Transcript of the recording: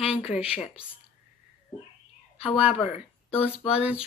Handkerchiefs. However, those buttons.